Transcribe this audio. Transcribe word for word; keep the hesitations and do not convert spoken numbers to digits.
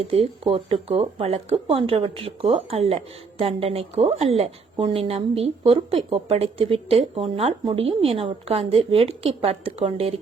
இது கோர்ட்டுக்கோ வழக்கு போன்றவற்றுக்கோ அல்ல, தண்டனைக்கோ அல்ல. உன்னை நம்பி பொறுப்பை ஒப்படைத்துவிட்டு உன்னால் முடியும் என உட்கார்ந்து வேடிக்கை பார்த்து கொண்டிருக்கிறேன்.